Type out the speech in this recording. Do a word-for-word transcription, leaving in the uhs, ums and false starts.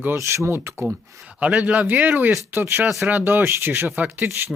Smutku. Ale dla wielu jest to czas radości, że faktycznie.